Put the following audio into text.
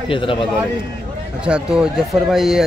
हैदराबाद वाले। अच्छा, तो जफ़र भाई ये।